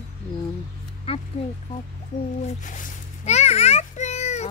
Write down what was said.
Ja. Apfel kaputt. Apfel.